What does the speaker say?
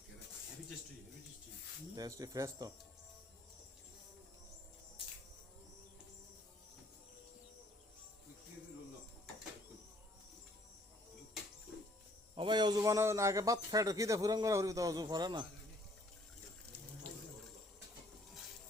Heavy tasty, heavy tasty. Tasty, fresh তো। ও ভাই, অজু বানাও আগে, ভাত ফেডর খিদে ফুরন গরা ফরিবো তো, অজু ফরে না।